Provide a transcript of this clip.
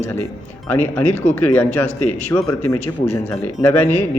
झाले आणि अनिल कोकीळ यांच्या हस्ते शिवप्रतिमेचे पूजन झाले. नव्याने.